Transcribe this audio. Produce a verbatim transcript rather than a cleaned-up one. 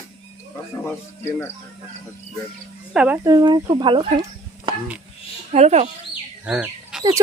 কাঁচা মাছ কেনা খায়, কাঁচা মাছ। বাবা, তুমি মনে হয় খুব ভালো খাও। ভালো খাও। হ্যাঁ। তো।